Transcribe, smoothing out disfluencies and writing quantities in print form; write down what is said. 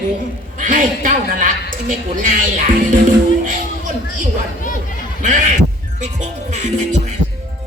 ลูกเจ้านั่นละ ที่แม่กูนายหลาย ไอ้คนอีหวัน มา ไปคุ้มค่ากันอยู่หัน